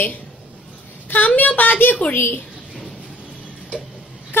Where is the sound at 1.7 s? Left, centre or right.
Left.